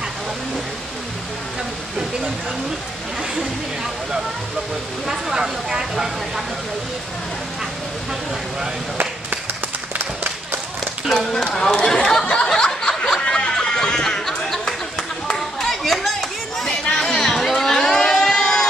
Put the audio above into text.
แต่ว่ามัน จำเป็นจริงๆ ถ้าสวัสดีโอกาสก็อยากจะกลับมาช่วยอีกค่ะขอบคุณ ยืนเลยยืนเลย